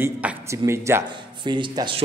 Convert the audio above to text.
Active Media, félicitations.